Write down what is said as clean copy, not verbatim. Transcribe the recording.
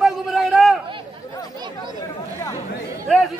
கூப்பிடுறாங்கடா. ஏய்.